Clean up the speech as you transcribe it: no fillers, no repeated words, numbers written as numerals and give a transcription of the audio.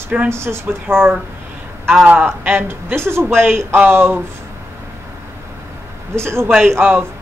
Experiences with her, and this is a way of